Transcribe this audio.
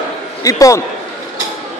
Ippon.